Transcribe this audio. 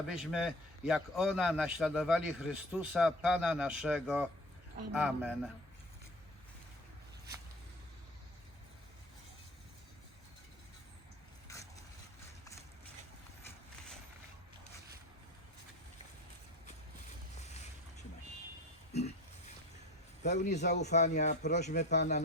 Abyśmy jak ona naśladowali Chrystusa, Pana naszego. Amen. Pełni zaufania prośmy Pana.